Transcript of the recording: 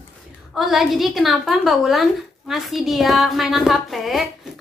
Olah, jadi kenapa Mbak Wulan ngasih dia mainan HP?